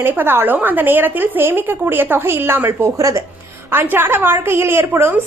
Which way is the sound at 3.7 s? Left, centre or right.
Right.